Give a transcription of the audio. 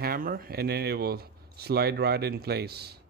Hammer, and then it will slide right in place.